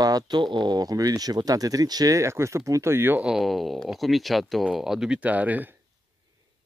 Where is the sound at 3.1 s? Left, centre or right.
Centre.